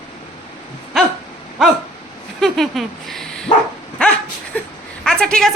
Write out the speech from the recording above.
আচ্ছা ঠিক আছে।